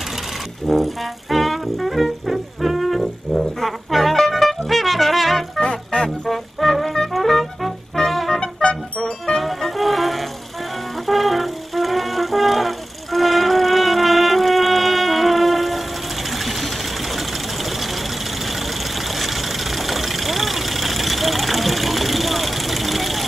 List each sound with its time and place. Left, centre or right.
0.7 s music: centre
3.6 s brass instrument: centre
5.6 s music: left
6.2 s music: centre
9.0 s music: centre
9.4 s music: centre
16.3 s engine: centre
17.6 s vehicle: centre